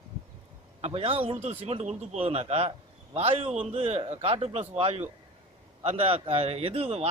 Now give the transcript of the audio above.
அப்போ ஏன் உளுத்து சிமெண்ட் உளுத்து போகுதுனாக்கா, வாயு வந்து காற்று ப்ளஸ் வாயு, அந்த எது.